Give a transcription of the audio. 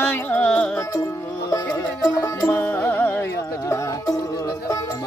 मायाको।